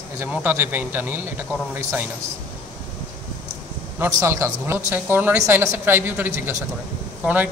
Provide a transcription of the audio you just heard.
এই যে মোটা যে ভেইনটা নীল, এটা coronary sinus, not sulcus. হচ্ছে করোনারি সাইনাসের ট্রাইবিউটারি জিজ্ঞাসা করে, করোনারি।